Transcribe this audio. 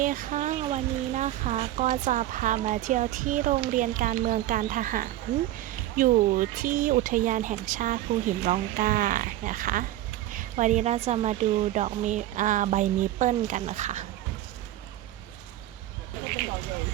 ค่ะวันนี้นะคะก็จะพามาเที่ยวที่โรงเรียนการเมืองการทหาร อยู่ที่อุทยานแห่งชาติภูหินร่องกล้านะคะ วันนี้เราจะมาดูดอก ใบเมเปิ้ลกันนะคะ